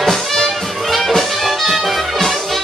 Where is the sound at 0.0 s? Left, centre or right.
Centre.